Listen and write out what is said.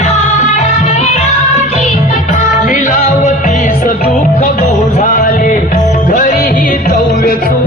लीलावतीस दुःख बहु झाले, घरीही द्रव्य.